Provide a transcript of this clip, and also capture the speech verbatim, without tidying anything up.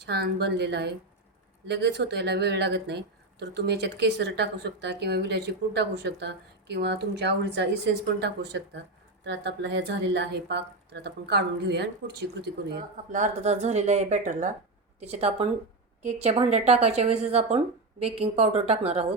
छान बनलेला आहे, लगेच होतो, याला वेळ लागत नाही. तर तुम्ही याच्यात केसर टाकू शकता किंवा विलायची पूड टाकू शकता किंवा तुमच्या आवडीचा इसेन्स पण टाकू शकता. तर आता आपला ह्या झालेला आहे पाक. तर आता आपण काढून घेऊया आणि पुढची कृती करूया. आपला अर्धा तास झालेला आहे बॅटरला. त्याच्यात आपण केकच्या भांड्यात टाकायच्या वेळेसच आपण बेकिंग पावडर टाकणार आहोत.